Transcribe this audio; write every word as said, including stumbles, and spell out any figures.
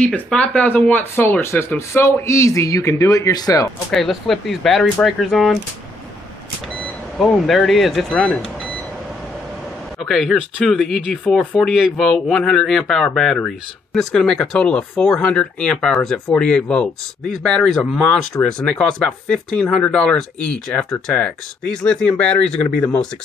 Cheapest five thousand watt solar system, so easy you can do it yourself. Okay, let's flip these battery breakers on. Boom, there it is, it's running. Okay, here's two of the E G four forty-eight volt, one hundred amp hour batteries. This is gonna make a total of four hundred amp hours at forty-eight volts. These batteries are monstrous and they cost about fifteen hundred dollars each after tax. These lithium batteries are gonna be the most